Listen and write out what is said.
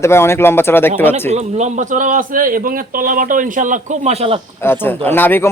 ভাই অনেক লম্বা চড়া দেখতে পাচ্ছি। লম্বা চড়াও আছে এবং এর তলাবাটাও ইনশাআল্লাহ খুব মাশাআল্লাহ খুব সুন্দর। আচ্ছা, নাভি।